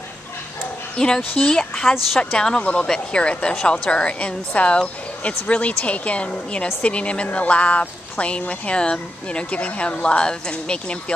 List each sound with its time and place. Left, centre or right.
0.9 s speech: centre